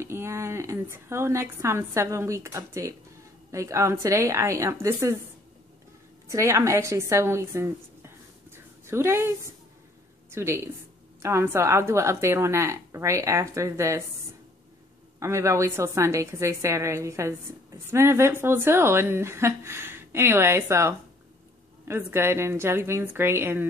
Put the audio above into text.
And until next time, 7-week update. Like, today I'm actually 7 weeks and 2 days? 2 days. So I'll do an update on that right after this. Or maybe I'll wait till Sunday because it's Saturday, because it's been eventful too. And anyway, so it was good, and Jellybean's great, and